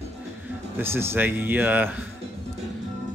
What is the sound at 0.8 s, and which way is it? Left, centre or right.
Speech, centre.